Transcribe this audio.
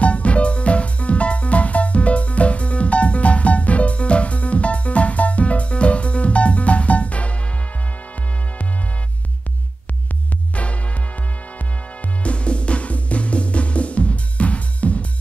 (no speech)